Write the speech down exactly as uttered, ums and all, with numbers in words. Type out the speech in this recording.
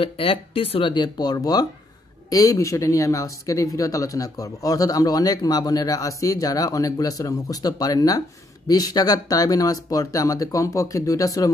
একটি সূরা দিয়ে পড়ব, এই বিষয়টা নিয়ে আমি আজকের এই ভিডিওতে আলোচনা করব। অর্থাৎ আমরা অনেক মা বোনেরা আছি যারা অনেকগুলো সূরা মুখস্থ পারেন না। বিশ টাকার তারাবি নামাজ পড়তে আমাদের কমপক্ষে দুইটা সূরা।